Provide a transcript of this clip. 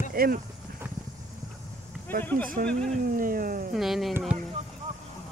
Пак не съм. Не. Не, не, не, не.